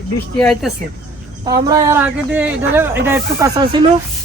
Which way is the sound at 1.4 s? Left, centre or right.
Centre.